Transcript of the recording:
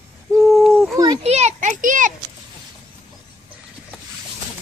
Oh, I see it. I see it.